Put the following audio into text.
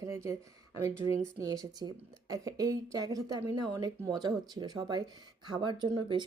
এখানে যে আমি ড্রিঙ্কস নিয়ে এসেছি। এই জায়গাটাতে আমি না অনেক মজা হচ্ছিল, সবাই খাবার জন্য বেশ।